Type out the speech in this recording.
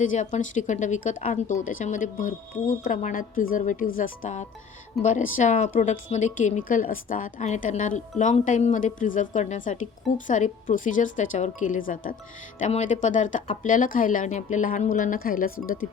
जे आपण श्रीखंड विकत आणतो त्याच्यामध्ये भरपूर प्रमाणात प्रिझर्वेटिव्ज असतात, बऱ्याचशा प्रोडक्ट्समध्ये केमिकल असतात आणि त्यांना लाँग टाईममध्ये प्रिझर्व करण्यासाठी खूप सारे प्रोसिजर्स त्याच्यावर केले जातात. त्यामुळे ते पदार्थ आपल्याला खायला आणि आपल्या लहान मुलांना खायलासुद्धा.